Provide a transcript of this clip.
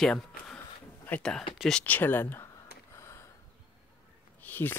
Him. Right there, just chilling. He's